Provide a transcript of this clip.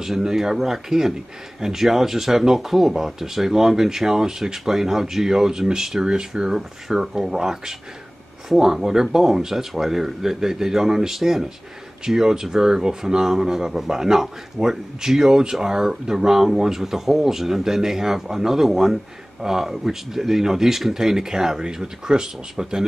In the rock candy. And geologists have no clue about this. They've long been challenged to explain how geodes and mysterious spherical rocks form. Well, they're bones. That's why they don't understand this. Geodes are variable phenomena, blah, blah, blah. Now, what geodes are the round ones with the holes in them. Then they have another one, which, you know, these contain the cavities with the crystals. But then